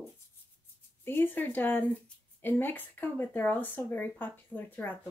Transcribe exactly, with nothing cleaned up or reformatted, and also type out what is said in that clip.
These are done in Mexico, but they're also very popular throughout the